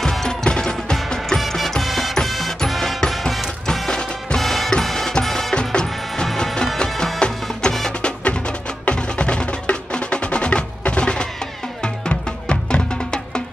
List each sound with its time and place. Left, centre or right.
0.0 s music: centre
1.4 s music: centre
4.4 s music: centre
8.2 s music: left